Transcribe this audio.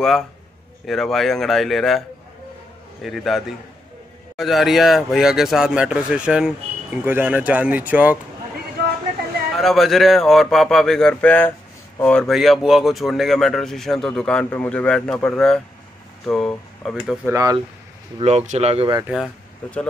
हुआ मेरा भाई अंगड़ाई ले रहा है, मेरी दादी जा रही है भैया के साथ मेट्रो स्टेशन, इनको जाना चांदनी चौक। 12 बज रहे हैं और पापा भी घर पे हैं और भैया बुआ को छोड़ने के मेट्रो स्टेशन, तो दुकान पे मुझे बैठना पड़ रहा है। तो अभी तो फ़िलहाल व्लॉग चला के बैठे हैं, तो चलो।